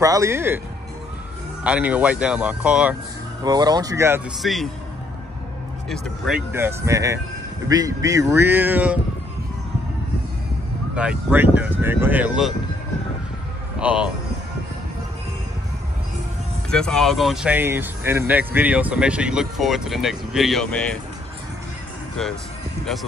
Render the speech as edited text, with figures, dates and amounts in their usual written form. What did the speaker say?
Probably it. I didn't even wipe down my car. But what I want you guys to see is the brake dust, man. Be real, like brake dust, man. Go ahead and look. That's all gonna change in the next video, so make sure you look forward to the next video, man. Because that's a